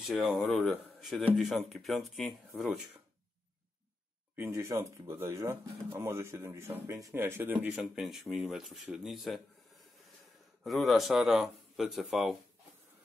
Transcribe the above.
Dzisiaj mam rurę 75, wróć. 50 bodajże, a może 75, nie, 75 mm średnicy. Rura szara, PCV.